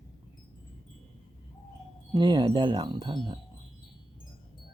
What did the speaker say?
เนี่ยด้านหลังท่านอะ